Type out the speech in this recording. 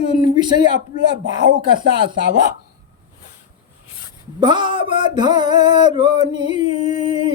विषयी आपला भाव कसा असावा? भाव धरोनी.